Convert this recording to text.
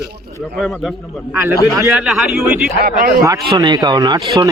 851, 800.